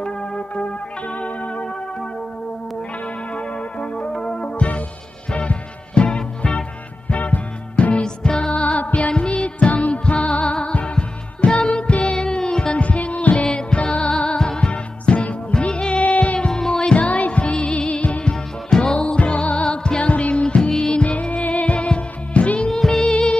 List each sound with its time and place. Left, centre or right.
0.0 s music: centre
0.6 s music: left
3.3 s music: left
4.4 s music: left
9.1 s music: left
12.8 s music: left
13.5 s music: left
16.3 s music: centre
16.9 s music: left
18.3 s music: centre
21.0 s music: left
22.7 s music: centre